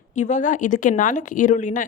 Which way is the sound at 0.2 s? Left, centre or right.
Left.